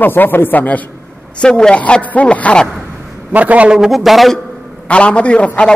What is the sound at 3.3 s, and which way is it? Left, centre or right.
Speech, right.